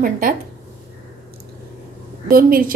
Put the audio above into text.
म्हणतात. 2 मिरच्या.